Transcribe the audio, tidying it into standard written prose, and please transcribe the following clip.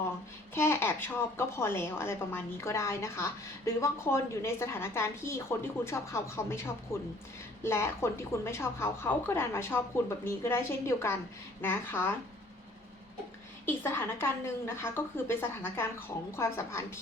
แค่แอบชอบก็พอแล้วอะไรประมาณนี้ก็ได้นะคะ หรือบางคนอยู่ในสถานการณ์ที่คนที่คุณชอบเขาเขาไม่ชอบคุณ และคนที่คุณไม่ชอบเขาเขาก็ดันมาชอบคุณแบบนี้ก็ได้เช่นเดียวกันนะคะ อีกสถานการณ์หนึ่งนะคะก็คือเป็นสถานการณ์ของความสัมพันธ์